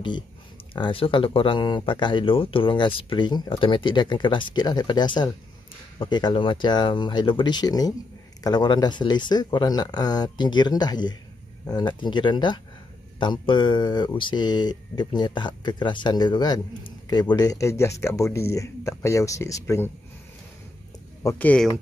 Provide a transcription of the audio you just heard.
So kalau korang pakai high low, turunkan spring, automatik dia akan keras sikit lah daripada asal. Okey, kalau macam high low body shape ni, kalau korang dah selesa, korang nak tinggi rendah je. Nak tinggi rendah tanpa usik dia punya tahap kekerasan dia tu kan. Okey, boleh adjust kat body je, tak payah usik spring. Okey.